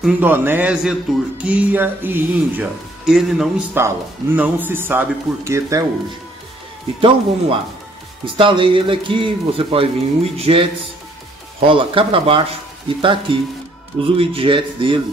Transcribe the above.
Indonésia, Turquia e Índia. Ele não instala, não se sabe por que até hoje. Então vamos lá. Instalei ele aqui, você pode vir em widgets, rola cá para baixo e tá aqui os widgets dele.